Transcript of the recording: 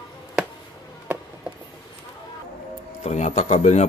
Ternyata kabelnya